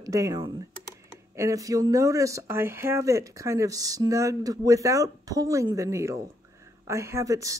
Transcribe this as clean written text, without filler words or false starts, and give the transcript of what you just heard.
Down. And if you'll notice, I have it kind of snugged without pulling the needle. I have it